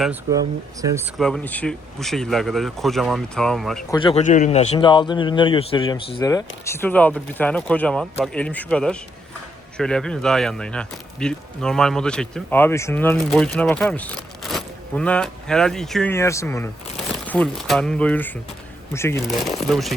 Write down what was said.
Sam's Club'ın içi bu şekilde arkadaşlar. Kocaman bir tavan var. Koca koca ürünler. Şimdi aldığım ürünleri göstereceğim sizlere. Cheetos aldık bir tane kocaman. Bak elim şu kadar. Şöyle yapayım da daha iyi anlayın ha. Bir normal moda çektim. Abi şunların boyutuna bakar mısın? Bununla herhalde iki öğün yersin bunu. Full karnını doyurursun. Bu şekilde. Bu da bu şekilde.